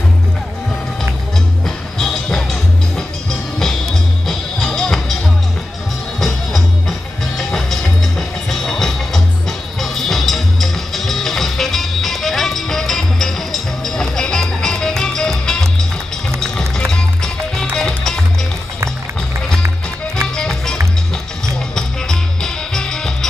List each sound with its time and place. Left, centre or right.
2.0 s music: centre
4.3 s music: centre
6.1 s music: centre
20.2 s music: centre
21.7 s music: centre